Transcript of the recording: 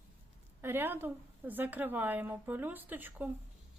Ряду закриваємо пелюсточку.